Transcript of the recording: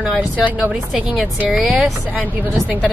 I just feel like nobody's taking it serious and people just think that